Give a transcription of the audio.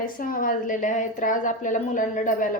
6 वाजलेले आहे, तर आज आपल्याला मुलांना डब्याला.